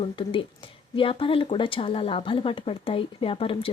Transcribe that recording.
ఉంటుంది. వ్యాపారాలు కూడా చాలా లాభాల బాట పడతాయి. వ్యాపారం.